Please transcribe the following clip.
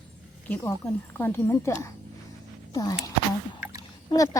เก็บออกก่อน ก่อนที่มันจะตาย มันก็ตาย